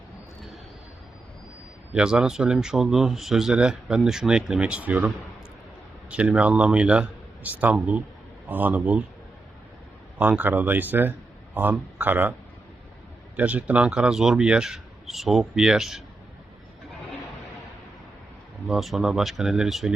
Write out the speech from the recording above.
Yazarın söylemiş olduğu sözlere ben de şunu eklemek istiyorum. Kelime anlamıyla İstanbul, anı bul. Ankara'da ise Ankara. Gerçekten Ankara zor bir yer, soğuk bir yer. Ondan sonra başka neleri söyleyeyim?